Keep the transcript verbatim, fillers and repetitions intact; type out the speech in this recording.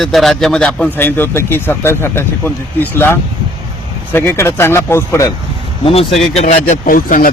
तर राज्यामध्ये आपण सांगितलं होतं की सत्तावीस, अठ्ठावीस, एकोणतीस, तीसला सगळीकडे चांगला पाऊस पडेल, म्हणून सगळीकडे राज्यात पाऊस चांगला.